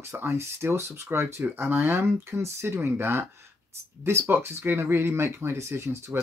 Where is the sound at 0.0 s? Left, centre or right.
Right.